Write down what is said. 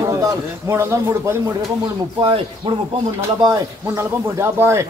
300, 310, 320, 330, 330, 340, 340, 350.